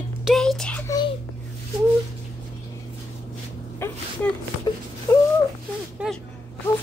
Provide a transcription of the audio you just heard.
Daytime.